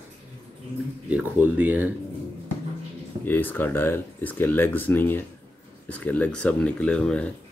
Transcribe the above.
ये खोल दिए हैं। ये इसका डायल, इसके लेग्स नहीं है, इसके लेग सब निकले हुए हैं।